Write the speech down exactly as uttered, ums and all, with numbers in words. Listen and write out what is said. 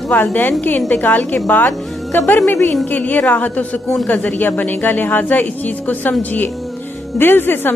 वालदैन के इंतकाल के बाद कब्र में भी इनके लिए राहत और सुकून का जरिया बनेगा। लिहाजा इस चीज को समझिए, दिल से समझिए।